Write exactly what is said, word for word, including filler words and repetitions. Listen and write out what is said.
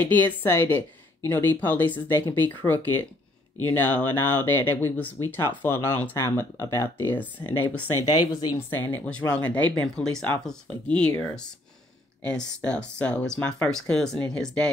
They did say that, you know, these police, they can be crooked, you know, and all that, that we was, we talked for a long time about this. And they were saying, they was even saying it was wrong, and they've been police officers for years and stuff. So it's my first cousin and his dad.